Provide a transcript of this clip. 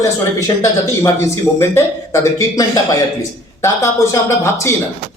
কৈলাসহরে পেশেন্টটা যাতে ইমার্জেন্সি মুভমেন্টে তাদের ট্রিটমেন্টটা পায় অ্যাটলিস্ট। টাকা পয়সা আমরা ভাবছি না।